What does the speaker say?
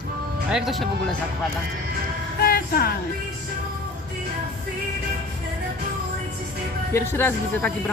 A jak to się w ogóle zakłada? Tak. Pierwszy raz widzę taki.